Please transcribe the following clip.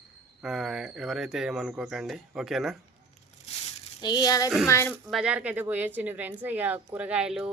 ఎవరైతే ఏమనుకోకండి, ఓకేనా? ఇక అదైతే మా ఆయన బజార్కి అయితే పోయి వచ్చిండు ఫ్రెండ్స్. ఇక కూరగాయలు.